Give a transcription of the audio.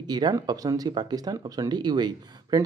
Iran, option C Pakistan, option D UAE. Friends.